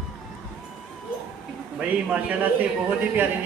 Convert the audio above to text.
भाई माशाल्लाह से बहुत ही प्यारे।